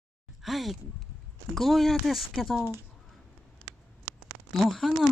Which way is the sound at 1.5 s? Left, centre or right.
Centre.